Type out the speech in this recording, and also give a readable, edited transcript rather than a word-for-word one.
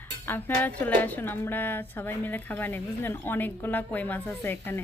আপনারা চলে আসুন, আমরা সবাই মিলে খাবার নেই, বুঝলেন? অনেকগুলা কই মাছ আছে এখানে।